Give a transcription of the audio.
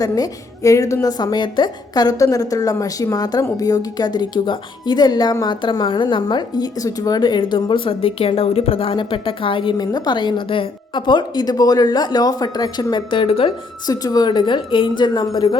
തന്നെ എഴുതുന്ന സമയത്ത് കറുത്ത നിറത്തിലുള്ള മഷി മാത്രം ഉപയോഗിക്കാതിരിക്കുക. ഇതെല്ലാം മാത്രമാണ് നമ്മൾ ഈ സ്വിച്ച് വേർഡ് എഴുതുമ്പോൾ ശ്രദ്ധിക്കേണ്ട ഒരു പ്രധാനപ്പെട്ട കാര്യമെന്ന് പറയുന്നത്. അപ്പോൾ ഇതുപോലുള്ള law of attraction മെത്തേഡുകൾ, switch വേർഡുകൾ, Angel നമ്പറുകൾ.